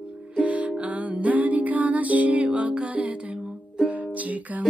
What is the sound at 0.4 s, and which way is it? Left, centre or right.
Music, right.